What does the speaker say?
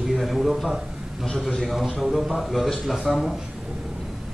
Vida en Europa. Nosotros llegamos a Europa, lo desplazamos.